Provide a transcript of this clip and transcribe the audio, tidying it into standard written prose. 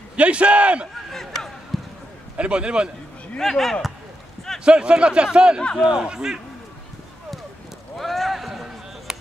Viens Hichem. Elle est bonne, elle est bonne. Seul, seul Mathias, seul. Bien joué.